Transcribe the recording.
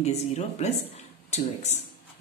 இங்கே 0 plus 2x.